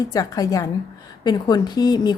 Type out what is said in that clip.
จะขยัน เป็นคนที่มี